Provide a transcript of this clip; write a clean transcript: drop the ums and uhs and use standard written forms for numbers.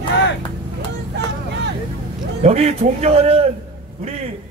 여기 존경하는 우리.